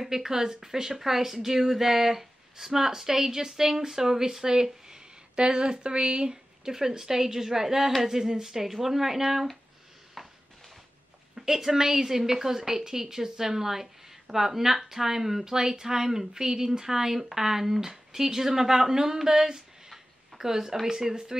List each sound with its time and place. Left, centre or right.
0.0 s a woman's voice: centre
10.2 s a sound: centre
11.3 s a woman's voice: centre